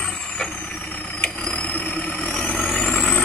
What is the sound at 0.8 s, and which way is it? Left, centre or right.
Vehicle, left.